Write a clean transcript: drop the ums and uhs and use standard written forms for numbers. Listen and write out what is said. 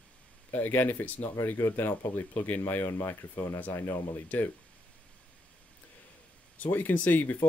Again, if it's not very good, then I'll probably plug in my own microphone as I normally do. So what you can see before